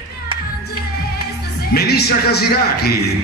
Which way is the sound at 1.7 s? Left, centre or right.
Left.